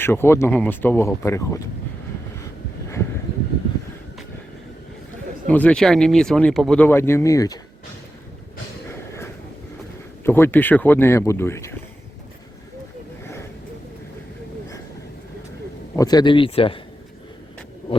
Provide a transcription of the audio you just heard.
Пішохідного мостового переходу. Ну, звичайний міст вони побудувати не вміють. То хоч пішохідний будують. Оце дивіться.